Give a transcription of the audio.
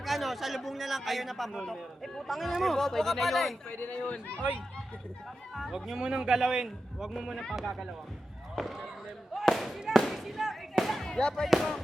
Ano, salubong na lang kayo na paputok. Eh, putang ina mo. Pwede na yun, pwede na yun. Oy! Huwag niyo munang galawin. Huwag mo munang pagagalawan. Yeah, pwede mo.